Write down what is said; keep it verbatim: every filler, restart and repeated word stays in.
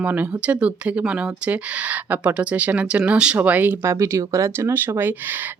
মনে হচ্ছে দূর থেকে মনে হচ্ছে ফটো সেশনের জন্য সবাই বা ভিডিও করার জন্য সবাই।